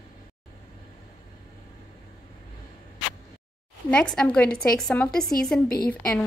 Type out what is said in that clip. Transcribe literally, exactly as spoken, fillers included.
Next, I'm going to take some of the seasoned beef and